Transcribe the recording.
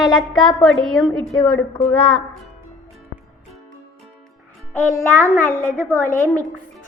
ഏലക്കാപ്പൊടിയും ഇട്ട് കൊടുക്കുക. എല്ലാം നല്ലതുപോലെ മിക്സ്.